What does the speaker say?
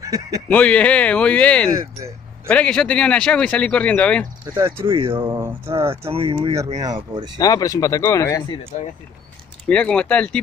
Muy bien, muy bien. Esperá que yo tenía un hallazgo y salí corriendo, a ver. Está destruido, está muy, muy arruinado, pobrecito. No, pero es un patacón. Todavía sirve, todavía sirve. Mirá cómo está el tipo.